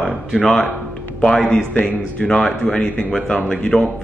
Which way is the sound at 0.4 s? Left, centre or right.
Centre.